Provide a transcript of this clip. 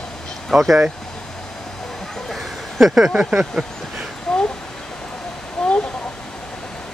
Okay.